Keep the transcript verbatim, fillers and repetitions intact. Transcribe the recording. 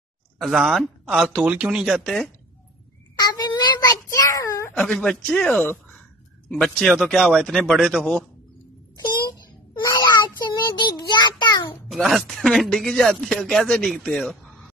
अजान, आप स्कूल क्यों नहीं जाते? अभी मैं बच्चा हूँ। अभी बच्चे हो? बच्चे हो तो क्या हुआ, इतने बड़े तो हो। फिर मैं रास्ते में डिग जाता हूँ। रास्ते में डिग जाते हो? कैसे डिगते हो?